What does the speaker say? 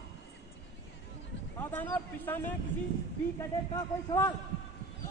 सावधान और पिछला में किसी भी कैडेट का कोई सवाल?